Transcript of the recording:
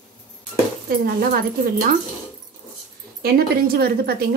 இப்போ இது நல்லா வதக்கி விடலாம். எண்ணெய் பிரிஞ்சு வருது பார்த்தீங்களா?